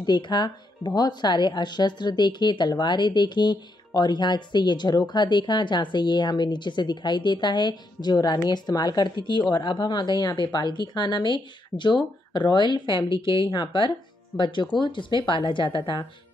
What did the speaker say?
देखा, बहुत सारे शस्त्र देखे, तलवारें देखी और यहाँ से ये झरोखा देखा जहाँ से ये हमें नीचे से दिखाई देता है जो रानियाँ इस्तेमाल करती थी। और अब हम आ गए यहाँ पे पालकी खाना में, जो रॉयल फैमिली के यहाँ पर बच्चों को जिसमें पाला जाता था।